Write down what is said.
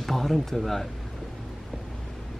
Bottom to that.